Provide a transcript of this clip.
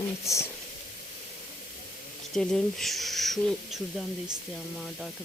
Evet. Gidelim. Şu türden de isteyen vardı arkadaşlar.